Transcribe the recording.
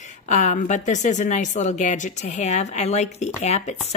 But this is a nice little gadget to have. I like the app itself.